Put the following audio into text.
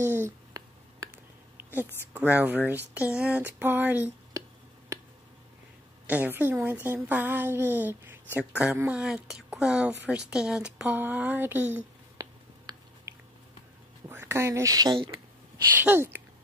It's Grover's dance party. Everyone's invited, so come on to Grover's dance party. We're gonna shake, shake.